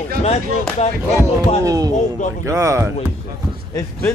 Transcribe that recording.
Imagine in fact, let's go by his whole Oh my government God. situation. It's been.